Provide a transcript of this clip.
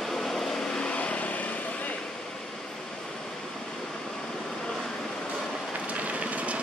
(no speech)